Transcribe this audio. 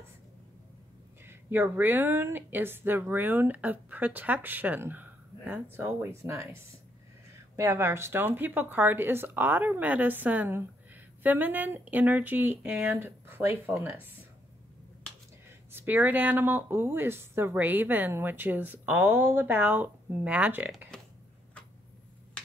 Your rune is the rune of protection. That's always nice. We have our Stone People card is Otter Medicine, feminine energy and playfulness. Spirit animal, ooh, is the raven, which is all about magic.